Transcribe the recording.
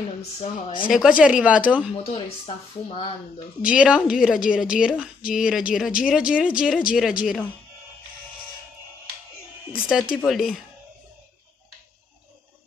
Non so, eh. Sei quasi arrivato. Il motore sta fumando. Giro, giro, giro, giro, giro, giro, giro, giro, giro, giro, giro. Sta tipo lì.